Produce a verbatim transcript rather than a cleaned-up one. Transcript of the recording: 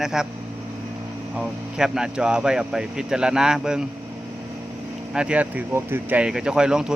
นะครับ เอาแคปหน้าจอไว้เอาไปพิจารณาเบิ่ง ถ้าเทียถืออกถือใจก็จะค่อยลงทุน